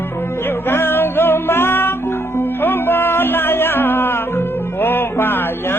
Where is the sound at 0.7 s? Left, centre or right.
Left.